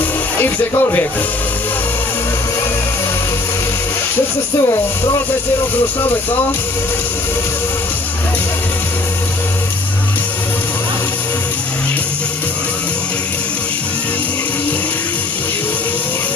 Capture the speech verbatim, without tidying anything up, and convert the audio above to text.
I gdziekolwiek. Wszyscy z tyłu, trochę się rozruszamy, co?